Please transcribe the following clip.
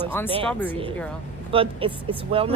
On strawberries, girl. But it's well.